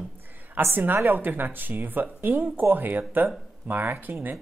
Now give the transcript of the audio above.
Assinale a alternativa incorreta, marquem, né?